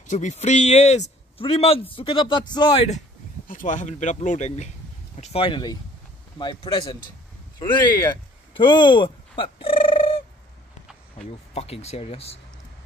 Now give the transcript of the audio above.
It took me 3 years, 3 months to get up that slide. That's why I haven't been uploading. But finally, my present. 3, 2, 1. Are you fucking serious?